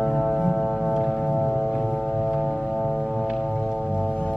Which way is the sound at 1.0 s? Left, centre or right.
Centre.